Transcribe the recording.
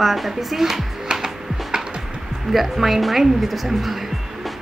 Tapi sih nggak main-main gitu sampelnya.